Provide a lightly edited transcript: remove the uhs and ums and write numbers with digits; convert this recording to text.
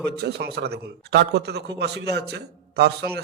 হচ্ছে সমস্যাটা দেখুন। স্টার্ট করতে তো খুব অসুবিধা হচ্ছে, তার সঙ্গে।